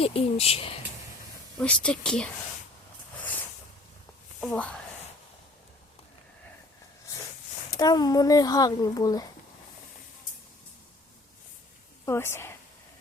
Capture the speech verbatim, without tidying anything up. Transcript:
Інші. Ось такі. О. Там вони гарні були. Ось.